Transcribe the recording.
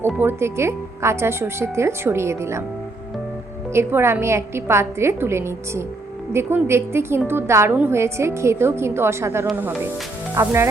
ওপর থেকে কাঁচা সর্ষের তেল ছড়িয়ে দিলাম। এরপর আমি একটি পাত্রে তুলে নিচ্ছি। দেখুন, দেখতে কিন্তু দারুণ হয়েছে, খেতেও কিন্তু অসাধারণ হবে। আপনারা।